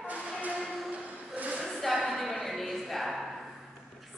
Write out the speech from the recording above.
So this is stuff you do when your knee's bad.